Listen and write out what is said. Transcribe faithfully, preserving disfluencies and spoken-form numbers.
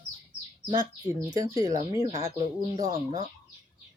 มักกินจั่งซี้ล่ะ มีผักแล้วอุ่นท้องเนาะ